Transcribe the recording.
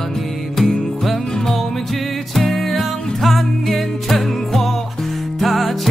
你灵魂谋面之前，让贪念成祸。他。